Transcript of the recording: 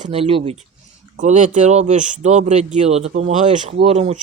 Не любить. Коли ти робиш добре діло, допомагаєш хворому.